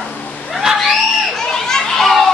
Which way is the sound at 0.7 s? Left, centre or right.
Centre.